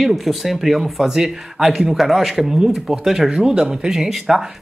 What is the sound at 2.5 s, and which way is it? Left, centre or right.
Speech, centre.